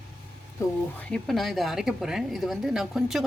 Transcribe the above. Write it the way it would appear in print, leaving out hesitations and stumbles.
So இப்போ நான் இதை அரைக்க போகிறேன். இது வந்து நான் கொஞ்சம்.